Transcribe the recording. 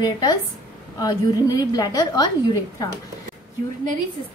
Ureters, urinary bladder और urethra. Urinary